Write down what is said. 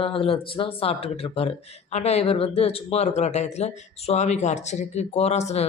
அதில் வச்சு தான் சாப்பிட்டுக்கிட்டு இருப்பார். ஆனால் இவர் வந்து சும்மா இருக்கிற டயத்தில் சுவாமிக்கு அர்ச்சனைக்கு கோராசனை.